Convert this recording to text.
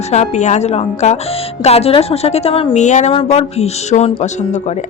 শসা, পেঁয়াজ, লঙ্কা, গাজর আর শসা খেতে আমার মেয়ে আর আমার বর ভীষণ পছন্দ করে।